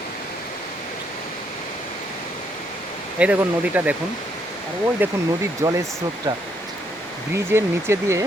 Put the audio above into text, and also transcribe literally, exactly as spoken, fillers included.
এই দেখুন নদীটা দেখুন, আর ওই দেখুন নদীর জলের স্রোতটা ব্রিজের নিচে দিয়ে।